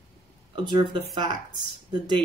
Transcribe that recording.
Observe the facts, the data.